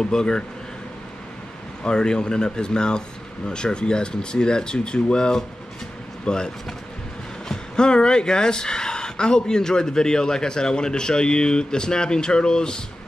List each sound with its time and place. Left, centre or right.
0.0 s speech: centre
1.9 s speech: centre